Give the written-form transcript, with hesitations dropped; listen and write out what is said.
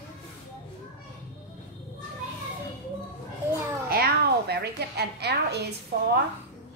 L. L, very good. And L is for?